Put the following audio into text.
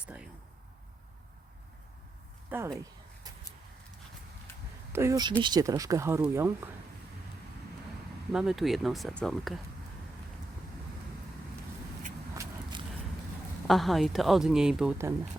Stają. Dalej. To już liście troszkę chorują. Mamy tu jedną sadzonkę. Aha, i to od niej był ten.